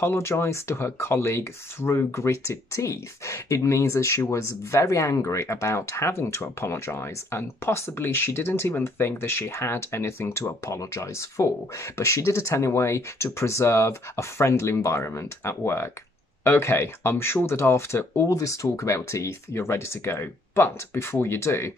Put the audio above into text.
Apologized to her colleague through gritted teeth, it means that she was very angry about having to apologize, and possibly she didn't even think that she had anything to apologize for, but she did it anyway to preserve a friendly environment at work. Okay, I'm sure that after all this talk about teeth, you're ready to go. But before you do,